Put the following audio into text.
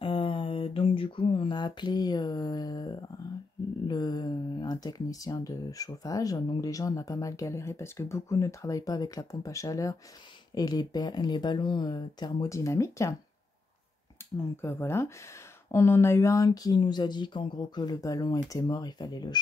Donc du coup, on a appelé un technicien de chauffage. Donc déjà, on a pas mal galéré parce que beaucoup ne travaillent pas avec la pompe à chaleur et les ballons thermodynamiques. Donc voilà. On en a eu un qui nous a dit qu'en gros que le ballon était mort, il fallait le